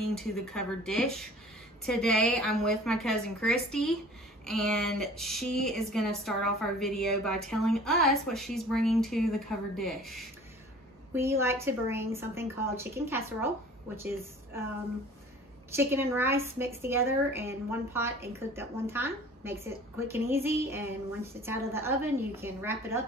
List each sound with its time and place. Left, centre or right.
0.1 s a woman's voice: centre
15.7 s a woman's voice: centre